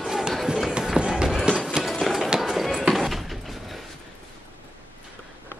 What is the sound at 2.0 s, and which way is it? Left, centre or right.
Run, centre.